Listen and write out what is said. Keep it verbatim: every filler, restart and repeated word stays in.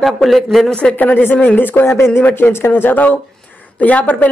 आपको language select करना, जैसे मैं इंग्लिश को यहाँ पे हिंदी में चेंज करना चाहता हूँ तो यहाँ पर पहले।